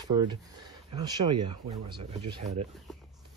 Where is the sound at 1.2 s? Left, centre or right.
Right.